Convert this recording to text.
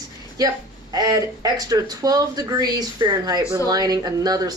Yep, add extra 12 degrees Fahrenheit when lining another.